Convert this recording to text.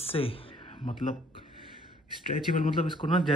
से मतलब स्ट्रेचेबल, मतलब इसको ना।